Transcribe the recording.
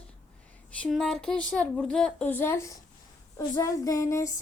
Şimdi arkadaşlar, burada özel DNS.